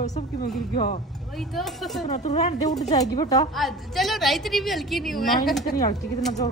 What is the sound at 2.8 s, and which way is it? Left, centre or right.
Speech, centre.